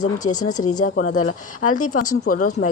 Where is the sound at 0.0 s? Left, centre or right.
Left.